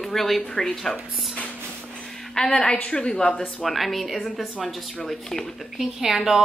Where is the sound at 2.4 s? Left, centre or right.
Left.